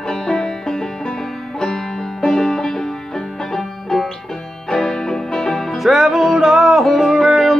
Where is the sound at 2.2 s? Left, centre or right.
Centre.